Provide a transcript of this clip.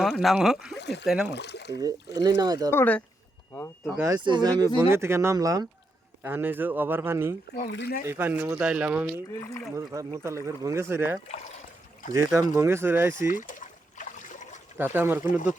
নামো, তাই নামো। এই যে এনে নামাই দাও। হ্যাঁ, তো গাইস, এই যে আমি ভঙ্গে থেকে নামলাম, এখন এই যে ওভার পানি, এই পানির মধ্যে আইলাম আমি মোতালেবের ভঙ্গে চড়ে। যেহেতু আমি ভঙ্গে চড়ে আইছি, তাতে আমার কোনো দুঃখ।